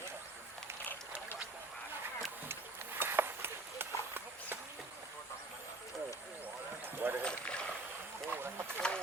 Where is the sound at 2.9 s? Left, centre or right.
Right.